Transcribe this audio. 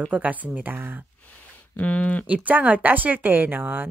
것 같습니다. 잎장을 따실 때에는